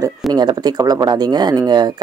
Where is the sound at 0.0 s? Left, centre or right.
Right.